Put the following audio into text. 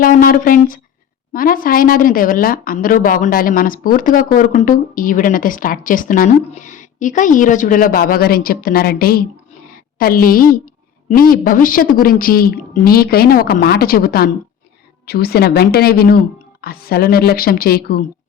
ఎలా ఉన్నారు ఫ్రెండ్స్? మన సాయినాథుని దయవల్ల అందరూ బాగుండాలి మనస్ఫూర్తిగా కోరుకుంటూ ఈ వీడియోనైతే స్టార్ట్ చేస్తున్నాను. ఇక ఈ రోజు వీడియోలో బాబాగారు ఏం చెప్తున్నారంటే, తల్లి, నీ భవిష్యత్తు గురించి నీకైనా ఒక మాట చెబుతాను. చూసిన వెంటనే విను, అస్సలు నిర్లక్ష్యం చేయకు.